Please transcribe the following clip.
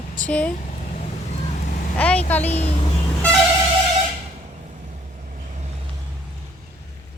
হচ্ছে। এই কালী।